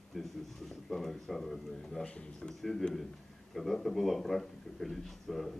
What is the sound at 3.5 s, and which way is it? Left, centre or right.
Speech, centre.